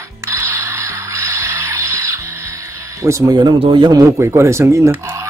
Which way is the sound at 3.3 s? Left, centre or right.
Right.